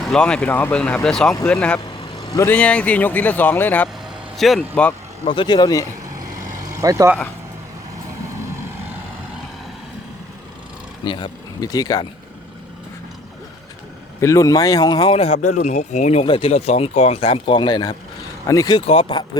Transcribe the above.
ลองให้พี่น้องเขาเบิ่งนะครับเด้อสองพื้นนะครับ รถได้แยงที่ยกทีละสองเลยนะครับ เชิญบอกตัวชื่อเรานี่ ไปต่อ นี่ครับ วิธีการ เป็นรุ่นไม้ของเฮานะครับได้รุ่นหกหูยกได้ทีละสองกองสามกองได้นะครับ อันนี้คือกอปะ